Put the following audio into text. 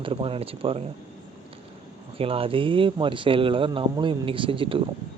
இருந்திருப்பாங்கன்னு நினச்சி பாருங்கள். ஓகேங்களா? அதே மாதிரி செயல்களை தான் நம்மளும் இன்றைக்கி செஞ்சிட்ருக்கிறோம்.